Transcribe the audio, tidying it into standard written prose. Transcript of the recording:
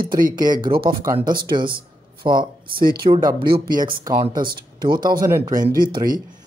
3K group of contestants for CQWPX contest 2023.